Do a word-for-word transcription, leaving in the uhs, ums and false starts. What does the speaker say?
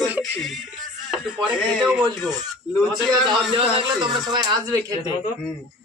একটু পরে খেতেও বসবো। লুচি আর দেওয়া থাকলে তোমরা সবাই আসবে খেতে। হুম।